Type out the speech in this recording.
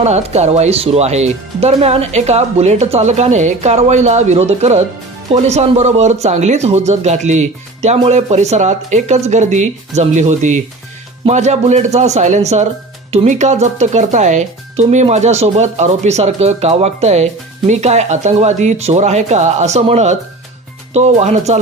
प्रमाणात कारवाई सुरू आहे. दरम्यान एका बुलेट चालकाने कारवाईला विरोध करत पोलिसांबरोबर चांगलीच हुज्जत घातली. त्यामुळे परिसरात एकच गर्दी जमली होती. माझ्या बुलेटचा सायलेन्सर तुम्ही का जप्त करताय? तुम्ही माझ्यासोबत आरोपीसारखं का वागताय? मी काय आतंकवादी, चोर आहे का? असं म्हणत तो वाहन चालक.